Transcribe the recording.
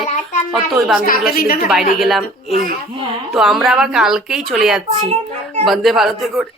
হয়তো ওই বান্ধবীগুলোর সাথে একটু বাইরে গেলাম এই। তো আমরা আবার কালকেই চলে যাচ্ছি বন্দে ভারতে করে।